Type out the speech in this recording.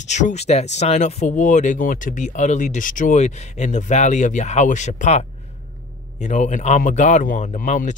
Troops that sign up for war, they're going to be utterly destroyed in the valley of Yahawahashaphat. You know, in Armageddon, the mountain of